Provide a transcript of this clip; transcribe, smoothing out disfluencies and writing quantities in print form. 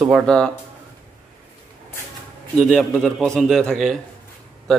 সোফাটা যদি আপনাদের পছন্দ হয়ে থাকে।